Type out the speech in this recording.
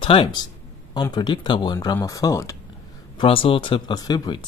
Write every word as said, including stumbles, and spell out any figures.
Times, unpredictable and drama-filled. Brazil tipped as favourites.